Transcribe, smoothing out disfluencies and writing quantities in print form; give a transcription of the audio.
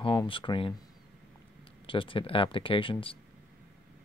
Home screen, just hit applications.